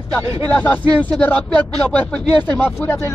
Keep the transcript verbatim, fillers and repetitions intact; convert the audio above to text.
Es la ciencia de rapear con una experiencia y más fuera de